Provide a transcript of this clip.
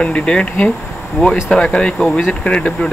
Candidate हैं वो इस तरह करें कि वो विज़िट करें।